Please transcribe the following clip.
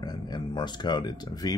In Morse code, it's V.